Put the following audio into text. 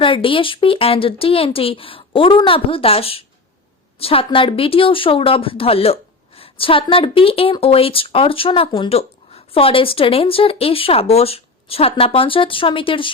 DSP and TNT Arunabh Das, ছাতনার BDO Sourav Dhalla, ছাতনার BMOH Archana Kundu, forest ranger Esha Bose, Chhatna panchayat সমিতির।